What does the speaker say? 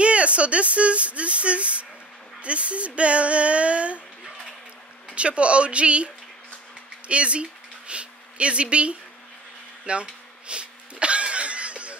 Yeah, so this is Bella. Triple OG. Izzy. Izzy B. No.